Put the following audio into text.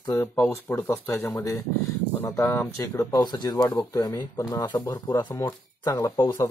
पाऊस पडत असतो ह्याच्यामध्ये. पण आता आमच्या इकडं पावसाचीच वाट बघतोय आम्ही, पण असा भरपूर असा मोठा चांगला पाऊस.